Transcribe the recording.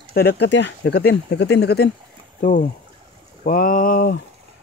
Kita deket ya, deketin, deketin, deketin. Tuh. Wow.